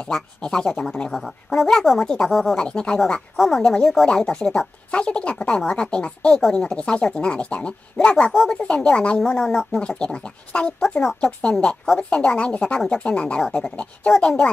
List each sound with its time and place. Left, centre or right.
0.0 s speech: centre
1.1 s speech: centre
2.5 s speech: centre
3.3 s speech: centre
8.3 s speech: centre